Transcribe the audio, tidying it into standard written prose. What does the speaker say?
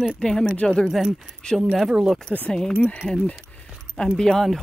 Damage other than she'll never look the same, and I'm beyond